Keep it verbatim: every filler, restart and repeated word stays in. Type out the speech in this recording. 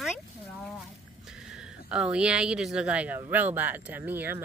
I'm right. Oh, yeah, you just look like a robot to me. I'm